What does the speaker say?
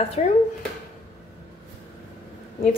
Bathroom. Needs